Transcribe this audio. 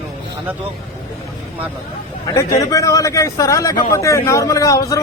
అన్నతో మాట్లాడతాను. అంటే చనిపోయిన వాళ్ళకే ఇస్తారా, లేకపోతే నార్మల్ గా అవసరం?